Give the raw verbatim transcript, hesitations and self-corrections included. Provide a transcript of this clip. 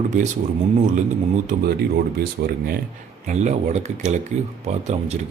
Road base ஒரு முந்நூறுலேருந்து முந்நூற்றம்பது அடி ரோடு பேஸ் வருங்க. நல்லா வடக்கு கிழக்கு பார்த்து அமைஞ்சிருக்கு.